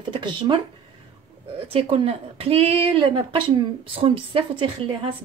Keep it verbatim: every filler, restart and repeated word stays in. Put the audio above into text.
في داك الجمر تيكون قليل، ما بقاش سخون بزاف وتيخليها.